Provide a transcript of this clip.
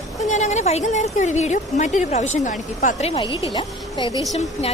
അപ്പം ഞാനങ്ങനെ വൈകുന്നേരത്തെ ഒരു വീഡിയോ മറ്റൊരു പ്രാവശ്യം കാണിക്കും. ഇപ്പം അത്രയും വൈകിട്ടില്ല. ഏകദേശം ഞാൻ